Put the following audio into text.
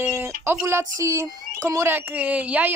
owulacji komórek.